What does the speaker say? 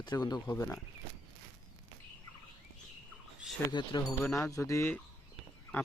কিন্তু হবে না, সেক্ষেত্রে হবে না। যদি।